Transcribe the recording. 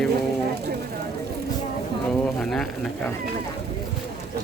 โว โรหณะนะครับ